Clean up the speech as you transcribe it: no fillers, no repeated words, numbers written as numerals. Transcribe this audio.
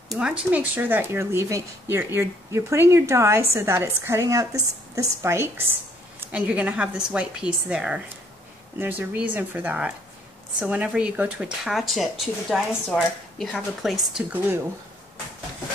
You want to make sure that you're putting your die so that it's cutting out the spikes, and you're going to have this white piece there. And there's a reason for that. So whenever you go to attach it to the dinosaur, you have a place to glue.